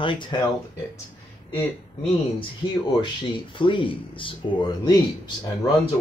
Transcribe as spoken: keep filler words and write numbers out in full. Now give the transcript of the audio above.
Hightailed it. It means he or she flees or leaves and runs away.